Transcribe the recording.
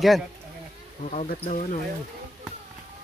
Yan. Mga kaugat daw ano. Ayan.